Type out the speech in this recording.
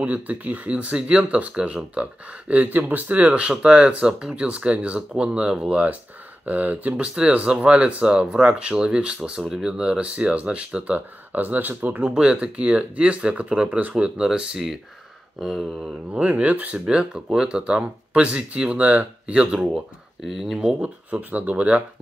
Будет таких инцидентов, скажем так, тем быстрее расшатается путинская незаконная власть, тем быстрее завалится враг человечества, современная Россия. А значит, вот любые такие действия, которые происходят на России, ну, имеют в себе какое-то там позитивное ядро и не могут, собственно говоря,